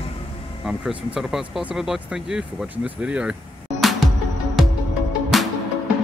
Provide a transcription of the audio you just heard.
I'm Chris from Total Parts Plus, and I'd like to thank you for watching this video.